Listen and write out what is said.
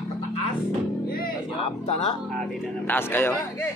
Taas. Abta na. Taas kayo.